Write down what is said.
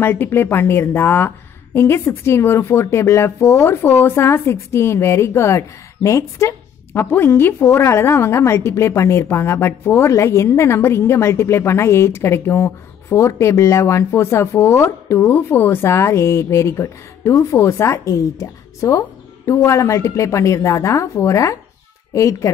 Multiply பண்ணியிருந்தா இங்கே 16 வரும். 4 டேபிளில் 4 4 are 16. Very good. Next அப்போது இங்கேயும் 4ஆல் தான் அவங்க மல்டிப்ளை பண்ணியிருப்பாங்க. பட் 4ல் எந்த நம்பர் இங்கே மல்டிப்ளை பண்ணால் 8 கிடைக்கும்? 4 டேபிளில் 1 4 are 4, 2 4 are 8. Very good. 2 4 are 8. So 2ஆல் multiply பண்ணியிருந்தா தான் 4 8 கிடைக்கும்.